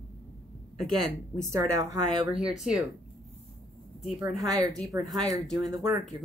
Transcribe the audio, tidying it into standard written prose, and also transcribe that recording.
Again, we start out high over here too. Deeper and higher, deeper and higher, doing the work. You're